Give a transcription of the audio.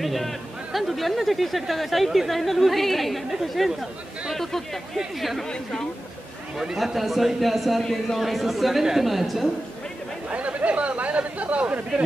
तांतू ग्लेन्नाचे T shirt tight design, loose design तशें. आता सध्या आसा ते जावन आसा सेवेंथ मॅच.